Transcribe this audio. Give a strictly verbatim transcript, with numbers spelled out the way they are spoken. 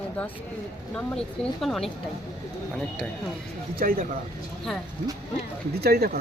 দশ নম্বর এক্সপিরিয়েন্স মানে অনেকটাই। অনেকটাই। দ্বিচারিতা করা। হ্যাঁ। দ্বিচারিতা করা।